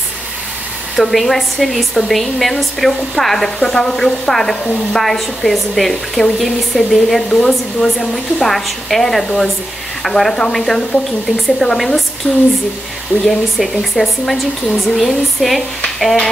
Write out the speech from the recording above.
Tô bem mais feliz, tô bem menos preocupada, porque eu tava preocupada com o baixo peso dele, porque o IMC dele é 12, 12 é muito baixo, era 12, agora tá aumentando um pouquinho, tem que ser pelo menos 15 o IMC, tem que ser acima de 15. O IMC é